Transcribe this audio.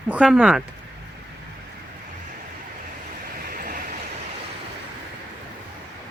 Мухаммад.